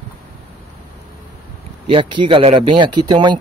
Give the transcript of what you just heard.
E aqui, galera, bem aqui tem uma